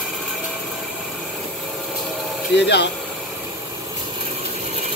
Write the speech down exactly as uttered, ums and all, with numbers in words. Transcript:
憋掉。